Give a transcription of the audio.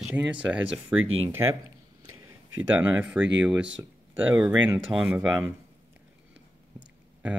Container, so it has a Phrygian cap. If you don't know, Phrygia was, they were around the time of